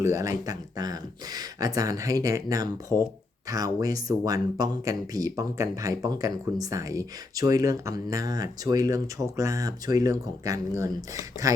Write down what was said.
หรืออะไรต่างๆ อาจารย์ให้แนะนำพกท้าวเวสสุวรรณป้องกันผีป้องกันภัยป้องกันคุณไสยช่วยเรื่องอำนาจ ช่วยเรื่องโชคลาภช่วยเรื่องของการเงินใคร